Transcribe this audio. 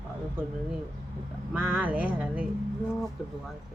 เว้านำเพิ่นนี่เพิ่นก็มาแหล้วก็เลยยกขึ้นหัวจั่งซี